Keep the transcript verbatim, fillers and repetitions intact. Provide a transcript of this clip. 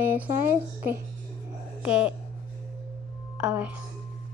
Es a este que, a ver.